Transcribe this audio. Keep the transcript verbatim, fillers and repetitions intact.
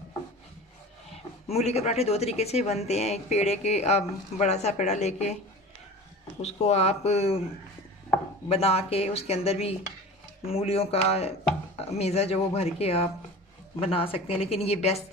मूली के पराठे दो तरीके से बनते हैं। एक पेड़े के आप बड़ा सा पेड़ा लेके उसको आप बना के उसके अंदर भी मूलियों का मेज़ा जो वो भर के आप बना सकते हैं, लेकिन ये बेस्ट।